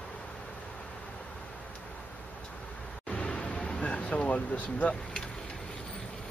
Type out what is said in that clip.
네, 작업 완료됐습니다.